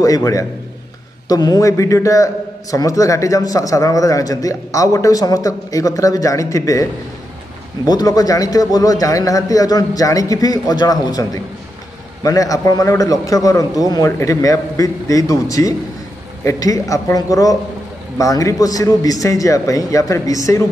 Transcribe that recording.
ଏଇଭଳିଆ। ତ ମୁଁ ଏ ଭିଡ଼ିଓଟା, ସମସ୍ତେ ତ ଘାଟି ଜାମ୍ ସାଧାରଣ କଥା ଜାଣିଛନ୍ତି, ଆଉ ଗୋଟେ ବି ସମସ୍ତେ ଏଇ କଥାଟା ବି ଜାଣିଥିବେ, ବହୁତ ଲୋକ ଜାଣିଥିବେ, ବହୁତ ଲୋକ ଜାଣିନାହାନ୍ତି, ଆଉ ଜଣେ ଜାଣିକି ବି ଅଜଣା ହେଉଛନ୍ତି। ମାନେ ଆପଣମାନେ ଗୋଟେ ଲକ୍ଷ୍ୟ କରନ୍ତୁ, ମୁଁ ଏଠି ମ୍ୟାପ୍ ବି ଦେଇଦେଉଛି। ଏଠି ଆପଣଙ୍କର ବାଙ୍ଗରିପୋଷିରୁ ବିଷେଇ ଯିବା ପାଇଁ ୟା ଫିର ବିଷେଇରୁ।